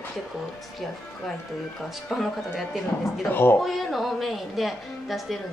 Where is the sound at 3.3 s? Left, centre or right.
Left.